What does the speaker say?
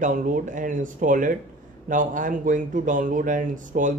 Download and install it. Now I am going to download and install.